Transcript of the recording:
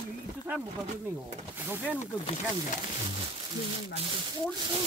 저 사람 못 가겠네요. 요새는 그 괜찮은데.